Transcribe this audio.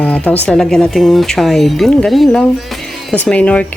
Tapos lalagyan natin ng chive. Yun, ganun lang. Tapos may Knorr.